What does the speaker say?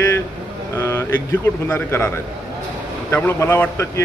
Execute होणारे करार आहेत. त्यामुळे मला वाटतं की.